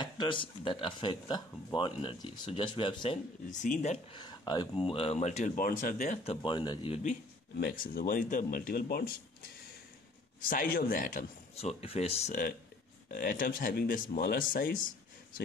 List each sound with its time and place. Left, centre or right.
0.0 s speech: centre
6.4 s speech: centre
7.5 s speech: left
10.4 s speech: left